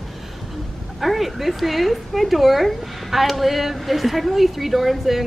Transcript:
All right, this is my dorm. There's technically 3 dorms in